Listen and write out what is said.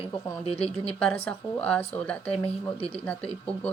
Ko kung dili jud ni para sa kuha, so wala tay mahimo, dili nato ipugos.